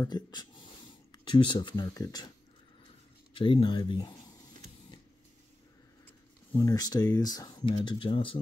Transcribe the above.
Nurkic, Jusuf Nurkic, Jaden Ivey. Winner stays, Magic Johnson.